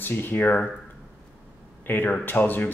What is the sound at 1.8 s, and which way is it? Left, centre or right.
Speech, left.